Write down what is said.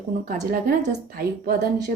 কোনো কাজে লাগে না, জাস্ট স্থায়ী উপাদান হিসেবে।